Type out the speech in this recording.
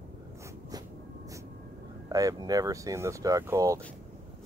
I have never seen this dog cold.